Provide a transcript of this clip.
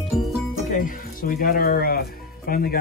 Okay, so we got our finally got.